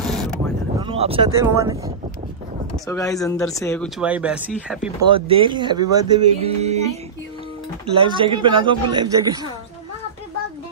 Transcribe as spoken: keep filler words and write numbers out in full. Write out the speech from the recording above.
नोनू आपसे आते हैं घुमाने। सो गाइस अंदर से है कुछ वाइब ऐसी। Happy birthday, happy birthday baby. Life jacket पहना दो आपको, लाइफ जैकेट।